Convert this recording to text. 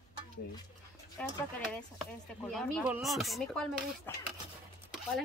Sí. Es para que le des este color. ¿Y a mí? ¿A mí cuál me gusta? ¿Cuál es?